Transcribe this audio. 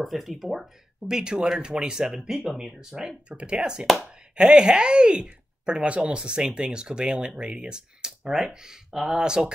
454 would be 227 picometers, right, for potassium. Hey, hey! Pretty much almost the same thing as covalent radius, all right? So